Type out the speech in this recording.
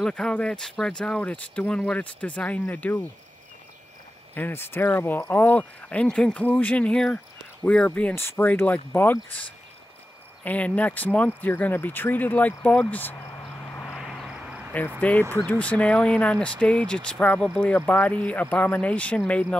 Look how that spreads out. It's doing what it's designed to do. And it's terrible. All in conclusion here, we are being sprayed like bugs. And next month you're going to be treated like bugs. If they produce an alien on the stage, it's probably a body abomination made in the